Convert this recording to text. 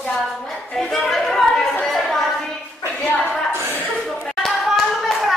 Γιατί δεν βάλουμε. Να βάλουμε.